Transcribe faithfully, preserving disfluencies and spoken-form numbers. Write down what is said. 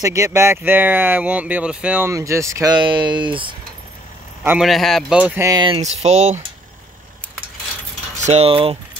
To get back there, I won't be able to film just 'cause I'm gonna have both hands full. So.